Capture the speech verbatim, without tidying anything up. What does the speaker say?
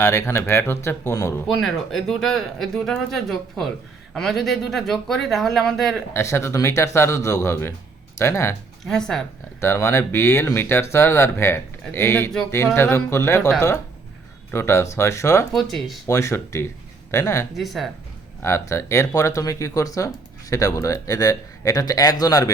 আর এখানে ভ্যাট হচ্ছে পনেরো। পনেরো। এই দুটো এই দুটোর হচ্ছে যোগফল। আমরা যদি এই দুটো যোগ করি তাহলে আমাদের এর সাথে তো মিটার চার্জ যোগ হবে, তাই না? হ্যাঁ স্যার। তার মানে বিল, মিটার চার্জ আর ভ্যাট, এই তিনটা যোগফল হলো তিনটা যোগ করলে কত টোটাল? ছয়শো পঁচিশ। পঁয়ষট্টি, তাই না? জি স্যার। আচ্ছা, এরপরে তুমি কি করছো সেটা বলো। এদের এটা হচ্ছে একজনের।